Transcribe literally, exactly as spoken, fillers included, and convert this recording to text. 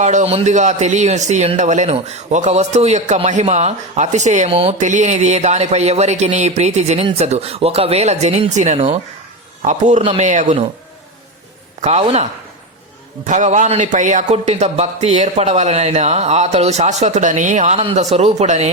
ముందుగా తెలిసి ఉండవలెను. ఒక వస్తువు యొక్క మహిమ అతిశయము తెలియనిది దానిపై ఎవరికి నీ ప్రీతి జనించదు. ఒకవేళ జనించినను అపూర్ణమే అగును. కావున భగవానునిపై అకుంఠిత భక్తి ఏర్పడవలనైనా అతడు శాశ్వతుడని, ఆనంద స్వరూపుడని.